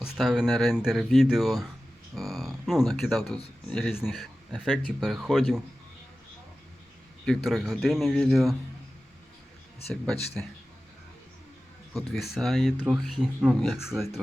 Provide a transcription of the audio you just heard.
Поставив на рендер відео, ну, накидав тут різних ефектів, переходів. 1,5 години відео. Ось, як бачите, подвисає трохи. Ну, як сказати, трохи.